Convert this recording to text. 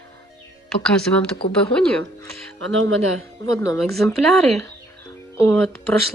Показую вам таку бегонію. Вона у мене в одному екземплярі. От, пройшла.